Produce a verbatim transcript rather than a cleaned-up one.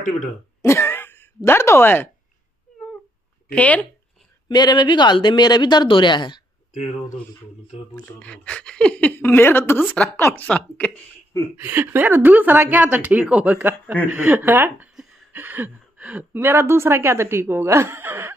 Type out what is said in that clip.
बेटा। दर्द हो है फिर मेरे में भी गाल दे, मेरे भी दर्द हो रहा है। तेरा दर्द कौन, तेरा दूसरा दर्द। मेरा दूसरा कौन सा के? मेरा दूसरा क्या तो ठीक होगा है? मेरा दूसरा क्या तो ठीक होगा।